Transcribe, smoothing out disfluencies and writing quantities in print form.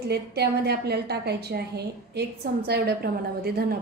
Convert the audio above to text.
त्यामध्ये आपल्याला टाकायचे आहे 1 चमचा एवढ्या प्रमाणामध्ये धना.